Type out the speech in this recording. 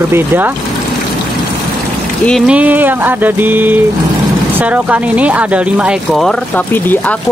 Berbeda. Ini yang ada di serokan ini ada 5 ekor, tapi di